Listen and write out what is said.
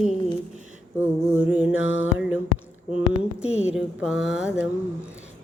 ஒவ்வொரு நாளும் உம் திருப்பாதம்.